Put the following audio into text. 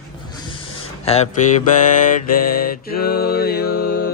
Happy birthday to you.